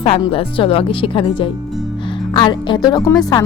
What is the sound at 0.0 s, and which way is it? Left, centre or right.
Speech, left.